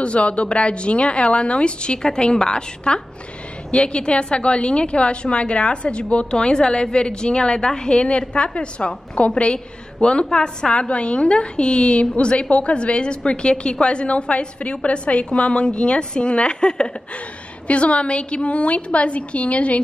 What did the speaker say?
Ó, dobradinha, ela não estica até embaixo, tá? E aqui tem essa golinha que eu acho uma graça de botões, ela é verdinha, ela é da Renner, tá, pessoal? Comprei o ano passado ainda e usei poucas vezes porque aqui quase não faz frio pra sair com uma manguinha assim, né? Fiz uma make muito basiquinha, gente.